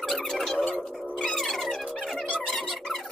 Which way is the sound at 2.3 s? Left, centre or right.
Centre.